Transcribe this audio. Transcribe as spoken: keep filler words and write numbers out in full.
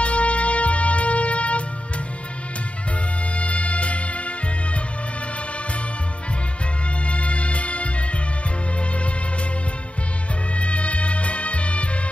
(no speech)